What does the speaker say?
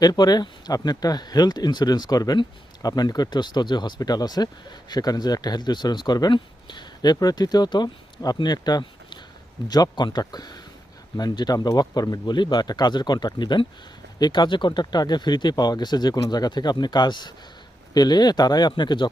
এরপরে আপনি একটা হেলথ ইন্স্যুরেন্স করবেন, আপনার নিকটস্থ যে হসপিটাল আছে সেখানে যে একটা হেলথ ইন্স্যুরেন্স করবেন। এরপরে তৃতীয়ত আপনি একটা জব কন্ট্রাক্ট, মানে যেটা আমরা ওয়ার্ক পারমিট বলি, বা একটা কাজের কন্ট্রাক্ট নেবেন। এই কাজের কন্ট্রাক্টটা আগে ফ্রিতেই পাওয়া গেছে, যে কোনো জায়গা থেকে আপনি কাজ পেলে তারাই আপনাকে জব।